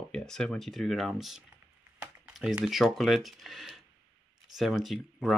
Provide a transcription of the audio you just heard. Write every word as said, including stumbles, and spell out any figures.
Yeah, seventy-three grams is the chocolate, seventy grams.